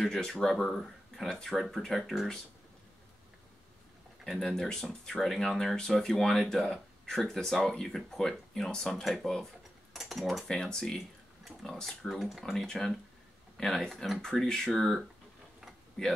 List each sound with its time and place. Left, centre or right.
0.0 s speech: centre
4.2 s speech: centre
10.5 s speech: centre